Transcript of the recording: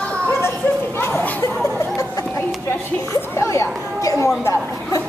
Let's do it together. Are you stretching? Oh yeah, getting warmed up.